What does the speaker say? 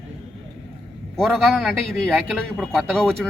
పూర్వకాలంలో అంటే ఇది యాక్చువల్గా ఇప్పుడు కొత్తగా వచ్చిన.